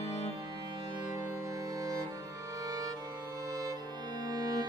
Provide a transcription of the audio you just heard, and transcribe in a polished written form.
(no speech)